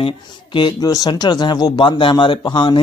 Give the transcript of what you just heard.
के जो सेंटर्स हैं वो बंद हैं, हमारे वहाँ नहीं।